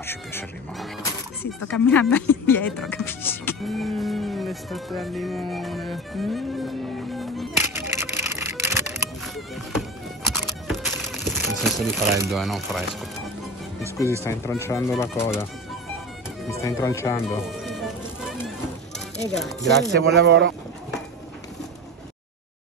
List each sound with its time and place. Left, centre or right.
0.0 s speech: centre
7.7 s music: centre
12.1 s speech: centre
16.4 s speech: centre
19.3 s speech: centre
19.9 s speech: right